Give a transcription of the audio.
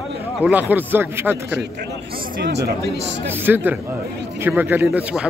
والآخر الزرق بشحال تقريبا؟ 60 درهم. 60 درهم كما قال لنا.